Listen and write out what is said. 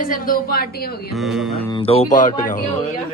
سر دو پارٹیاں ہو گئیاں۔ دو پارٹیاں ہو گئیاں۔